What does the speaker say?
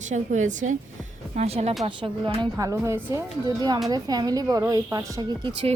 শাক হয়েছে মাশাআল্লাহ, পাট শাকগুলো অনেক ভালো হয়েছে। যদিও আমাদের ফ্যামিলি বড়, এই পাট শাকে কিছুই।